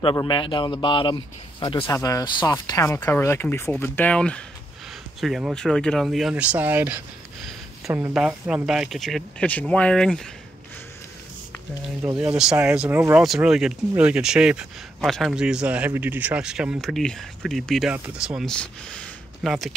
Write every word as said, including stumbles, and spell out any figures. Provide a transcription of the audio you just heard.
Rubber mat down on the bottom. Uh, does have a soft tonneau cover that can be folded down. So again, looks really good on the underside. Coming about around the back, get your hitch and wiring. And go to the other side. I mean, overall, it's in really good, really good shape. A lot of times these uh, heavy-duty trucks come in pretty, pretty beat up, but this one's not the